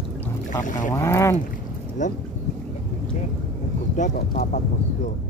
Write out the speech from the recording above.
Mantap kawan. Dalam. Kuda kok papat podo.